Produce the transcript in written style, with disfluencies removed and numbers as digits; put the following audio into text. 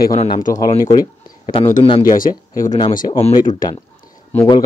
সেইখনৰ নামটো সলনি কৰি এটা নতুন নাম দিয়া হৈছে, সেইটোৰ নাম হৈছে অমৃত উদ্যান। মোগল।